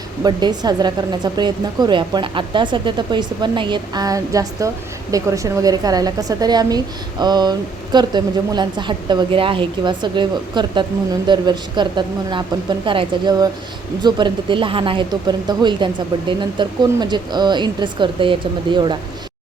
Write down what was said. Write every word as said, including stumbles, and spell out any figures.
Birthday साजरा करण्याचा प्रयत्न करूया. पण आता सध्या तर पैसे पण नाही आहेत जास्त डेकोरेशन वगैरे करायला. कसं तरी आम्ही करतो आहे, म्हणजे मुलांचा हट्ट वगैरे आहे किंवा सगळे करतात म्हणून, दरवर्षी करतात म्हणून आपण पण करायचं. जेव्हा जोपर्यंत ते लहान आहे तोपर्यंत होईल त्यांचा बड्डे, नंतर कोण म्हणजे इंटरेस्ट करतं याच्यामध्ये एवढा.